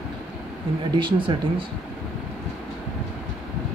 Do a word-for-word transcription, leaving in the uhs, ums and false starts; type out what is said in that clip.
In additional settings,